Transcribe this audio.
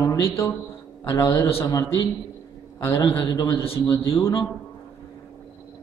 Morlito, a Lavadero San Martín, a Granja Kilómetro 51.